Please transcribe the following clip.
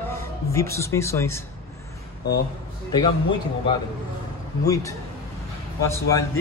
VIP Suspensões. Ó, pega muito em lombada. Muito. O assoalho.